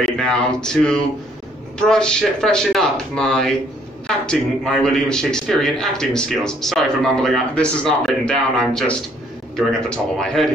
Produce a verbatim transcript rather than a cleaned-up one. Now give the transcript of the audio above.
Now to brush, freshen up my acting, my William Shakespearean acting skills. Sorry for mumbling. This is not written down. I'm just going at the top of my head.